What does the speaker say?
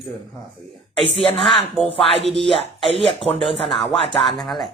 เดินห้าซื้อ ไอเซียนห้างโปรไฟล์ดีๆอ่ะไอเรียกคนเดินสนามว่าอาจารย์ทั้งนั้นแหละ